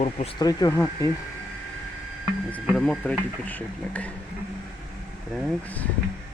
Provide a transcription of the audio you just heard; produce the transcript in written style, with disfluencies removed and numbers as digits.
Корпус третього і зберемо третій підшипник. Так.